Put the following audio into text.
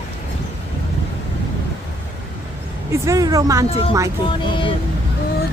It's very romantic, Mikey. Morning. Good.